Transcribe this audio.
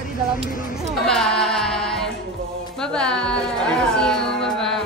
Dalam dirinya. Bye bye. Bye bye. See you. Bye bye.